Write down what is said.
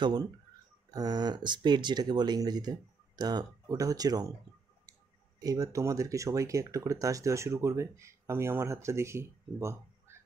স্পেড যেটাকে বলে ইংরেজিতে, তা ওটা হচ্ছে রং। এবার তোমাদেরকে সবাইকে একটা করে তাস দেওয়া শুরু করবে। আমি আমার হাতটা দেখি, বাহ।